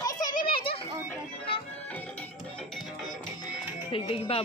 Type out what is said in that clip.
ऐसे भी भेजो। और क्या? देख देख।